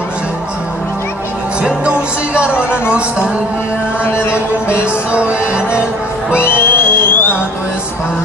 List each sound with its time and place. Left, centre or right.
1.6 s music: right
4.0 s speech: left
5.1 s music: right
6.3 s music: left